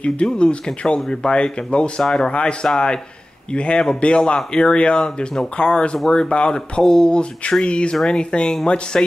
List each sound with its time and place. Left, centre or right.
0.0 s speech: left